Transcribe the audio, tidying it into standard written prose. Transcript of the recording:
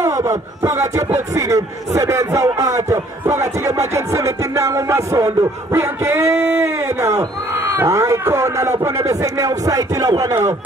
Phakathi eboxini sebenza u-Arthur phakathi ke manje 17 nangu Masondo uyangena, hayi khona laphana bese kune offside laphana.